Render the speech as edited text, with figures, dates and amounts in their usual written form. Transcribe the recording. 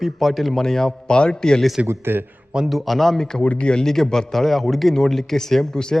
P Patil ಮನೆಯ ಪಾರ್ಟಿಯಲ್ಲಿ ಸಿಗುತ್ತೆ. ಒಂದು ಅನಾಮಿಕ ಹುಡುಗಿ ಅಲ್ಲಿಗೆ ಬರ್ತಾಳೆ. ಆ ಹುಡುಗಿ ನೋಡಲಿಕ್ಕೆ same to same.